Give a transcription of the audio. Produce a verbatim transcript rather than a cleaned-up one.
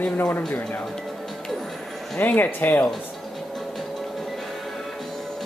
Even know what I'm doing now. Dang it, Tails.